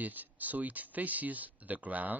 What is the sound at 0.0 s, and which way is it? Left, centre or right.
A man's voice, right.